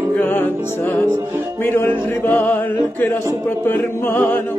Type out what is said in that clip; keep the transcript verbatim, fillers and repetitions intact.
Venganzas. Miró al rival que era su propio hermano.